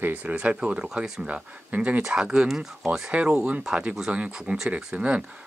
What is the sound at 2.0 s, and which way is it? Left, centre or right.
Speech, centre.